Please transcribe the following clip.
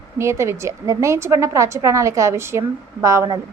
నియత విద్య. నిర్ణయించబడిన పాఠ్య ప్రణాళిక విషయం భావనలు.